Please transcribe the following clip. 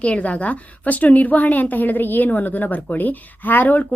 ಕೇಳಿದಾಗ ಫಸ್ಟ್ ನಿರ್ವಹಣೆ ಅಂತ ಹೇಳಿದ್ರೆ ಏನು ಅನ್ನೋದನ್ನ ಬರ್ಕೊಳ್ಳಿ. ಹ್ಯಾರೋಲ್ಡ್.